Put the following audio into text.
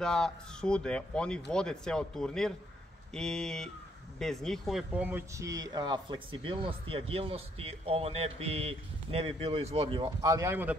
Da sude, oni vode ceo turnir i bez njihove pomoći, fleksibilnosti, agilnosti, ovo ne bi bilo izvodljivo. Ali ajmo da